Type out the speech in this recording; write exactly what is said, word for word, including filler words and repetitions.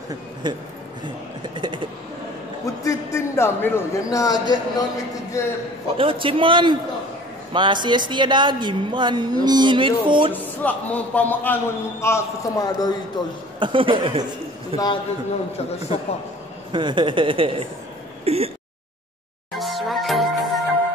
Put it in the middle. You're not getting none with the game. Dirty man. Man, I see you stay doggy, man, mean with food. Slap man pa my hand when you ask for some of the Doritos. Nah get none, check the supper. Records.